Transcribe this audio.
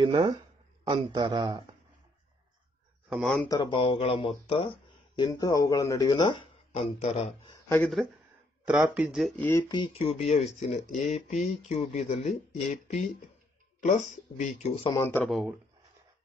ಅಂತರ. ಸಮಾಂತರ ಬಾಹುಗಳ ಮೊತ್ತ ಇಂಟು ಅವುಗಳ ನಡುವಿನ ಅಂತರ. ಹಾಗಿದ್ರೆ ತ್ರಾಪಿಜ್ಯ APQBಯ ವಿಸ್ತೀರ್ಣ, APQBದಲ್ಲಿ AP plus BQ ಸಮಾಂತರ ಬಾಹುಗಳು.